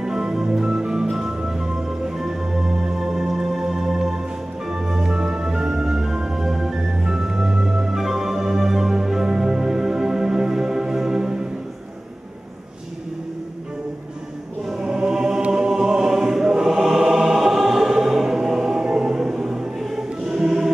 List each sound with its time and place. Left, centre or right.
0.0 s music: centre
3.0 s music: centre
14.7 s choir: centre